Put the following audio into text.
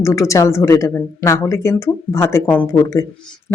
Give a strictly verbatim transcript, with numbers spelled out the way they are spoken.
দুটো চাল ধরে নেবেন, না হলে কিন্তু ভাতে কম পড়বে।